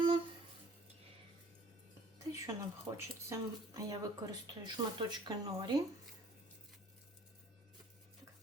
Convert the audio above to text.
Те, що нам хочеться. А я використаю шматочки норі.